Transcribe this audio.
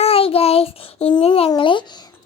hi guys, ഇന്ന് ഞങ്ങൾ